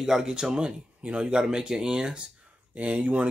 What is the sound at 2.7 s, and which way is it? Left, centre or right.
Speech, right.